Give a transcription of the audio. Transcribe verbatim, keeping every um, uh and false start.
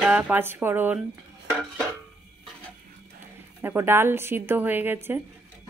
পাঁচফোড়ন। দেখো ডাল সিদ্ধ হয়ে গেছে।